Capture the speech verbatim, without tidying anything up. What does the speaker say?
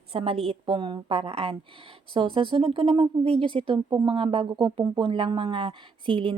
Sa maliit pong paraan. So, sa sunod ko naman pong videos, itong pong mga bago kong pong punlang mga sili.